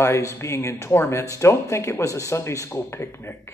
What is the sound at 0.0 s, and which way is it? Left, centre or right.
A man's voice, left.